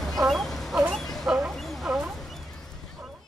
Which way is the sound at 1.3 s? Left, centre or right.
Centre.